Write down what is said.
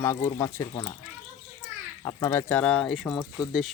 মাগুর মাছের পোনা। আপনারা যারা এই সমস্ত দেশি।